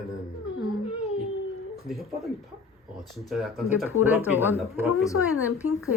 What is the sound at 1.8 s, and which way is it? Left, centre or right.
Speech, centre.